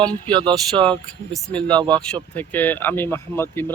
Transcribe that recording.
প্রিয় দর্শক, বিসমিল্লাহ ওয়ার্কশপ থেকে আমি মোহাম্মদ ইমরান।